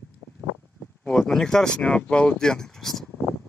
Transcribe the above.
Вот, но нектар с него обалденный просто.